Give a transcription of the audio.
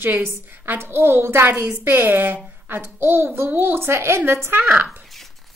Juice and all Daddy's beer and all the water in the tap.